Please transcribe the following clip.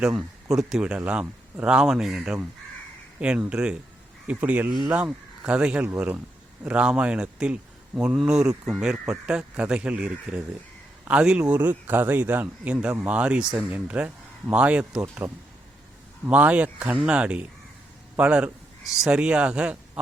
கொடுத்துவிடலாம் ராவணனிடம் என்று இப்படியெல்லாம் கதைகள் வரும். இராமாயணத்தில் 300க்கும் மேற்பட்ட கதைகள் இருக்கிறது. அதில் ஒரு கதைதான் இந்த மாரீசன் என்ற மாயத்தோற்றம், மாய கண்ணாடி. பலர் சரியாக.